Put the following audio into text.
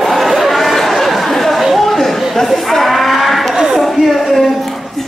Mit der Krone. Das ist doch hier.